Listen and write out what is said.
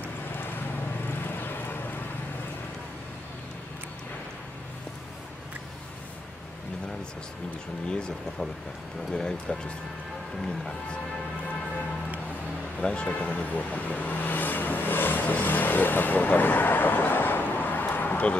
Мне нравится, что, видишь, они ездят по фабриках, проверяют качество. Это мне нравится. Раньше этого не было контроля. Сейчас контроль хороший по качеству. Он тоже.